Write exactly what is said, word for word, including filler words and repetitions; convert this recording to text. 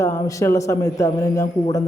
ആവശ്യമുള്ള സമയത്ത് അവനെ ഞാൻ കൂടെ.